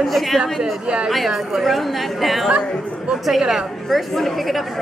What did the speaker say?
Accepted. Yeah, exactly. I have thrown that down. We'll pick it up. First one to pick it up and